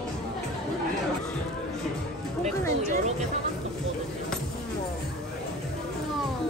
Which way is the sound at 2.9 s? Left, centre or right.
Right.